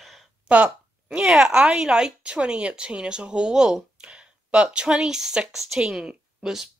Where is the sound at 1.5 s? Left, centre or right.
Right.